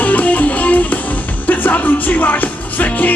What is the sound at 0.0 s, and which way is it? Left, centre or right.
Music, left.